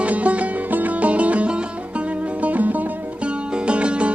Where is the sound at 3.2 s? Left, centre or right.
Right.